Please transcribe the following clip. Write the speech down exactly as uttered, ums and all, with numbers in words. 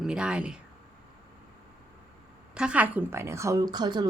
ไม่ได้เลย ถ้าขาดคุณไปเนี่ยเขาเขาจะ